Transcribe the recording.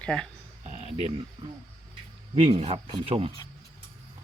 ค่ะ เด่น วิ่งครับท่านผู้ชม